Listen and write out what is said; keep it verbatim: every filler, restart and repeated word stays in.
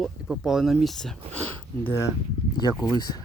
І попали на місце, де я колись.